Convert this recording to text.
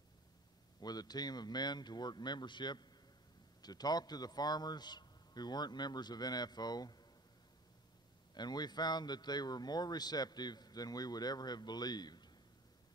With a team of men to work membership, to talk to the farmers who weren't members of NFO, and we found that they were more receptive than we would ever have believed.